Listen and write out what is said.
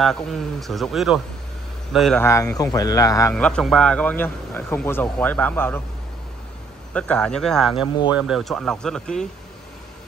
Cũng sử dụng ít thôi. Đây là hàng không phải là hàng lắp trong ba các bác nhé. Đấy, không có dầu khói bám vào đâu. Tất cả những cái hàng em mua em đều chọn lọc rất là kỹ.